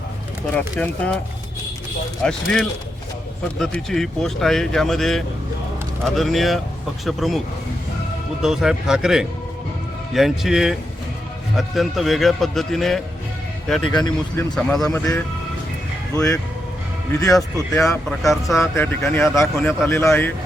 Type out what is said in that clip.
तर अत्यंत अश्लील पद्धतीची ही पोस्ट आहे, ज्यामध्ये आदरणीय पक्षप्रमुख उद्धवसाहेब ठाकरे यांची अत्यंत वेगळ्या पद्धतीने त्या ठिकाणी मुस्लिम समाजामध्ये जो एक विधी असतो त्या प्रकारचा त्या ठिकाणी हा दाखवण्यात आलेला आहे.